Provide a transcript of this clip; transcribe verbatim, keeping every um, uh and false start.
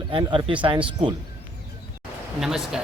And Arpi Science School. નમસ્કાર.